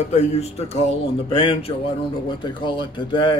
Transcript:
What they used to call on the banjo, I don't know what they call it today.